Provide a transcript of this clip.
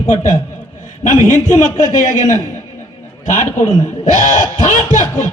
ಕೊಟ್ಟ ನಮ್ಮ ಹೆಂಡತಿ ಮಕ್ಕಳ ಕೈಯಾಗೇನ ತಾಟ್ ಕೊಡುನ. ಏ, ತಾಟ್ ಯಾಕ್?